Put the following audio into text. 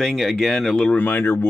Thing again, a little reminder,